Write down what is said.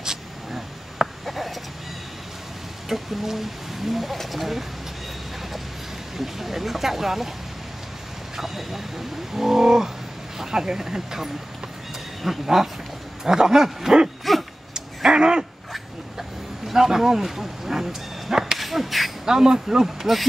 ចុះជំនួយនេះចាក់ដល់នោះ អូ ខំណាដល់ណាដល់មកដល់មកលង។